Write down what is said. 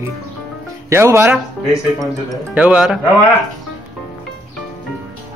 या बाहर। या बाहर।